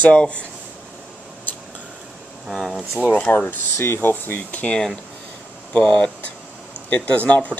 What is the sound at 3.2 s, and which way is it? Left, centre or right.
Speech, left.